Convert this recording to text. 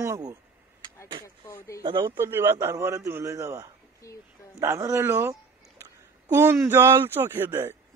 লাগবো। দাদা উত্তর দিবা, তারপরে তুমি লই যাবা। দাদা রইল কোন জল চোখে দেয়?